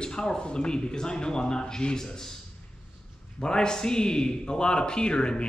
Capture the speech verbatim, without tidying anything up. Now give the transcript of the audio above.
It's powerful to me because I know I'm not Jesus. But I see a lot of Peter in me.